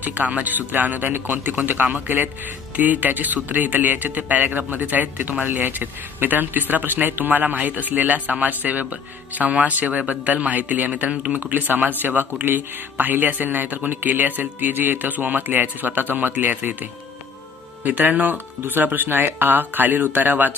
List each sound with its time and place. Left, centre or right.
0.0 s speech: right